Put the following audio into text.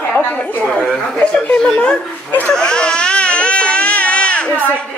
Okay, it's okay. It's okay, Mama. It's okay. It's okay.